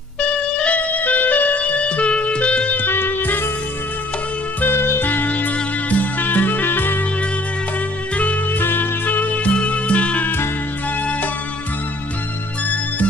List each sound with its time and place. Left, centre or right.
0.2 s music: left
0.7 s music: left
1.6 s music: left
2.9 s music: left
4.6 s music: left
5.0 s music: left
5.3 s music: left
8.5 s music: left
10.2 s music: left